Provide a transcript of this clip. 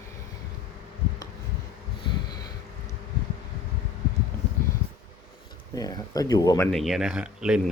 เนี่ยก็อยู่กับมันอย่างเงี้ยนะฮะเล่น